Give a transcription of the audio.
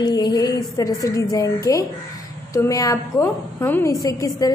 लिए है इस तरह से डिज़ाइन के। तो मैं आपको हम इसे किस तरह।